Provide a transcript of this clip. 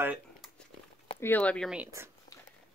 You love your meats.